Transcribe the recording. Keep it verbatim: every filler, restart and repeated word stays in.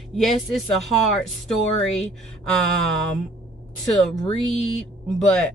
Yes, it's a hard story um, to read, but